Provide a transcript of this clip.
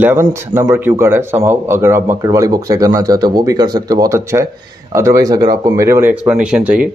11th number cue card है somehow, अगर आप मक्कड़ वाली बुक से करना चाहते हो वो भी कर सकते हो, बहुत अच्छा है। अदरवाइज अगर आपको मेरे वाले एक्सप्लेनेशन चाहिए।